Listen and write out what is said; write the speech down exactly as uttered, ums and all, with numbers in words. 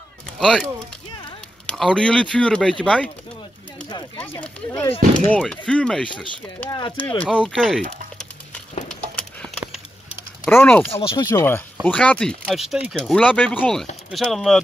Hoi. Houden jullie het vuur een beetje bij? Mooi, vuurmeesters. Ja, tuurlijk. Oké. Ronald. Alles goed, jongen. Hoe gaat ie? Uitstekend. Hoe laat ben je begonnen? We zijn om